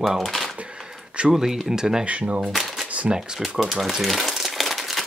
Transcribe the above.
Wow, truly international snacks we've got right here.